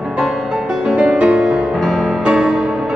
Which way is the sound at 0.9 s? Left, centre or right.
Right.